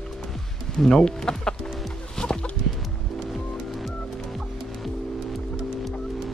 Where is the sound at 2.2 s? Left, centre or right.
Centre.